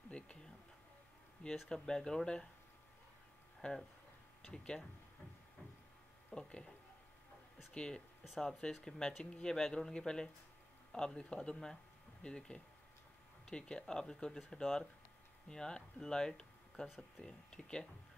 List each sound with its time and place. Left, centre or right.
0.1 s a sound: left
1.7 s speech: centre
3.6 s speech: centre
6.3 s speech: centre
7.7 s speech: centre
8.2 s speech: centre
8.8 s speech: centre